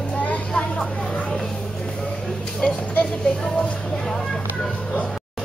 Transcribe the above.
There's a bigger one.